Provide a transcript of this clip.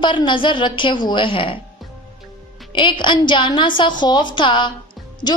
पर नजर रखे हुए है। एक अनजाना सा खौफ था जो।